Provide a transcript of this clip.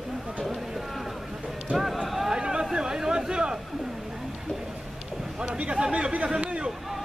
Ahí nomás Seba, ahí nomás Seba. Ahora pica hacia el medio, pica hacia el medio.